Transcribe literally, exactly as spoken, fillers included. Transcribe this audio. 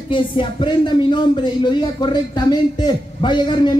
Que se aprenda mi nombre y lo diga correctamente, va a llegar mi amigo.